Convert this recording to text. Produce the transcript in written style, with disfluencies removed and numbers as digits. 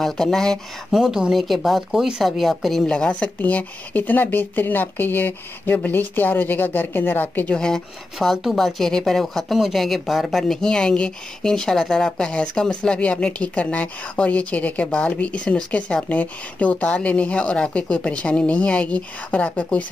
करना है। मुंह धोने के बाद कोई सा भी आप क्रीम लगा सकती हैं। इतना बेहतरीन आपके ये जो ब्लीच तैयार हो जाएगा घर के अंदर, आपके जो है फालतू बाल चेहरे पर है वो ख़त्म हो जाएंगे, बार बार नहीं आएंगे। इंशाअल्लाह ताला आपका हैज़ का मसला भी आपने ठीक करना है और ये चेहरे के बाल भी इस नुस्खे से आपने जो उतार लेने हैं और आपकी कोई परेशानी नहीं आएगी और आपका कोई।